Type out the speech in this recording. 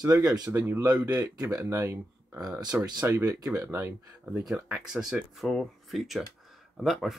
So there we go. So then you load it, give it a name, sorry, save it, give it a name, and then you can access it for future. And that, my